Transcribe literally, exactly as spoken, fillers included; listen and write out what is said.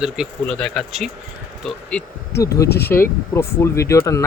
আপনাদেরকে খুলে দেখাচ্ছি। তো একটু ধৈর্য সহিত পুরো ফুল ভিডিওটা না।